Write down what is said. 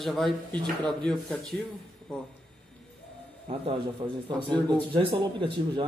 Já vai pedir para abrir o aplicativo, ó. Ah tá, já faz a instalação do aplicativo. Já instalou o aplicativo já,